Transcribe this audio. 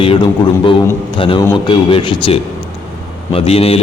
വീടും കുടുംബവും ധനവുമൊക്കെ ഉപേക്ഷിച്ച് മദീനയിലെ